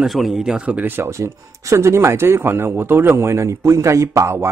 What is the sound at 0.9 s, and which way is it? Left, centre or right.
Speech, right.